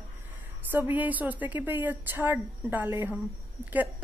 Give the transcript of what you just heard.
सब यही सोचते कि भाई अच्छा डाले हम। क्या।